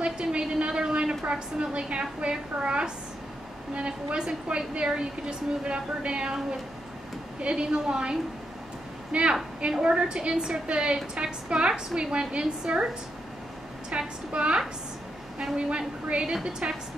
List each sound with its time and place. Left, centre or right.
0.0 s a sound: right
3.7 s a woman's voice: right
7.3 s a woman's voice: right
15.4 s a woman's voice: centre
16.4 s a woman's voice: centre